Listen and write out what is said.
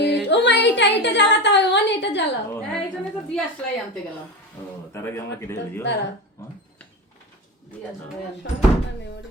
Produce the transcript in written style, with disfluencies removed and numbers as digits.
ও মা, এইটা জ্বালাতে হয়, ওন এটা জ্বালাও। হ্যাঁ, এই জন্য তো দিয়াশলাই আনতে গেলাম। ও, তার আগে আমরা কেটে ফেলেছি। দাঁড়াও। হ্যাঁ? দিয়াশলাই আনতে।